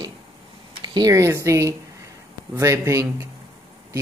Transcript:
Here is the vaping.